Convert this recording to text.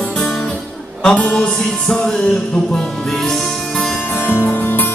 Am obosit să alerg după un vis.